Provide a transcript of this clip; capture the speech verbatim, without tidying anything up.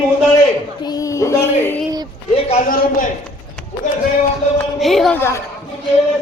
उंदाळे, उंदाळे, एक हजार रुपये. उद्या सगळे वाटलं. हे बघा.